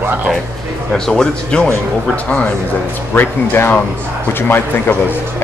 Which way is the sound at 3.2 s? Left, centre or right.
Left.